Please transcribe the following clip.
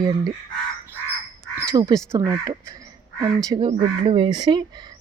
చూపిస్తున్నట్టు మంచిగా గుడ్లు వేసి.